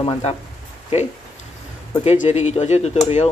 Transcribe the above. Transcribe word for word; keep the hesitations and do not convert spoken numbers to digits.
Mantap. Oke. Oke, jadi itu aja tutorial.